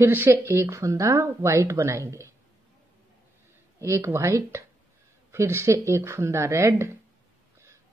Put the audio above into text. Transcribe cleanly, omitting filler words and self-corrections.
फिर से एक फंदा वाइट बनाएंगे, एक वाइट, फिर से एक फंदा रेड।